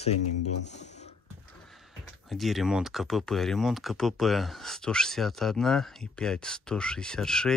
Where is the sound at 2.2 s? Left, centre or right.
Centre.